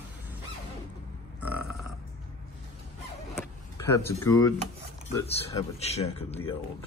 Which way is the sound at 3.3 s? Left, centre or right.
Centre.